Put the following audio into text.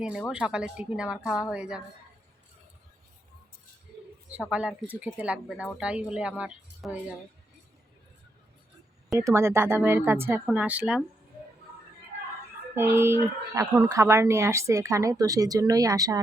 খেয়ে নেবো, সকালের টিফিন আমার খাওয়া হয়ে যাবে। সকালে আর কিছু খেতে লাগবে না, ওটাই হলে আমার হয়ে যাবে। তোমাদের দাদা ভাইয়ের কাছে এখন আসলাম, এই এখন খাবার নিয়ে আসছে এখানে, তো সেই জন্যই আসা।